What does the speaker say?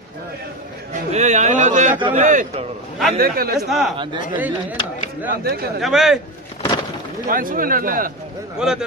बोलो।